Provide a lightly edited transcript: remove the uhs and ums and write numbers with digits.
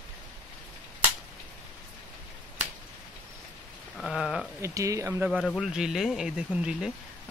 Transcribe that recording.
এটি আমরা 12 volt relay, এই দেখুন রিলে।